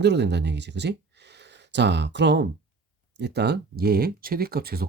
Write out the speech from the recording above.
반대로 된다는 얘기지, 그지? 자, 그럼 일단 얘 최대값 최소.